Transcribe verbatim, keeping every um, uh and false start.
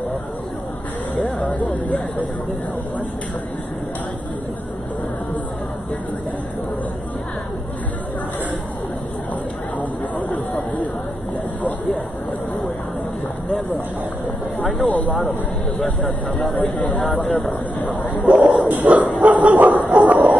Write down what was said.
Yeah, well, yeah, there's, there's no question. Yeah, but you were never. I know a lot of them because I've had conversations, not everything.